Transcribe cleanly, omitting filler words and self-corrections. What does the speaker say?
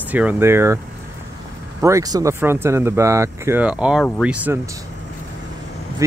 Here and there. Brakes on the front and in the back are recent.